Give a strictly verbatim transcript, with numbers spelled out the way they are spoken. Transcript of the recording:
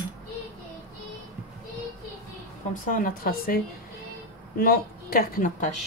Comme ça, on a tracé nos كعك نقاش.